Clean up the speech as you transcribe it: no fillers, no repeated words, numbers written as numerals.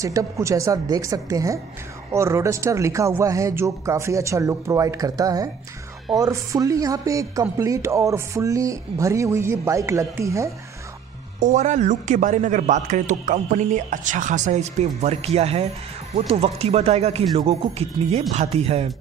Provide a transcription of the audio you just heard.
Setup कुछ ऐसा देख सकते हैं और रोडस्टर लिखा हुआ है जो काफ़ी अच्छा लुक प्रोवाइड करता है और फुल्ली यहाँ पे कंप्लीट और फुल्ली भरी हुई ये बाइक लगती है। ओवरऑल लुक के बारे में अगर बात करें तो कंपनी ने अच्छा खासा इस पे वर्क किया है, वो तो वक्त ही बताएगा कि लोगों को कितनी ये भाती है।